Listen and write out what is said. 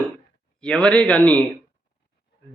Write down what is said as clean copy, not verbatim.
ఎవరే కానీ.